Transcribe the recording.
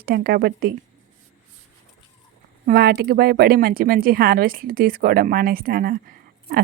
ఇష్టం కాబట్టి వాటికి భయపడి మంచి మంచి హార్వెస్ట్లు తీసుకోవడం మానేస్తానా?